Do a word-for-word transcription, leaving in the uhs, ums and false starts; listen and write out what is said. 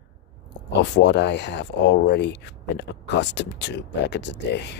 of what I have already been accustomed to back in the day.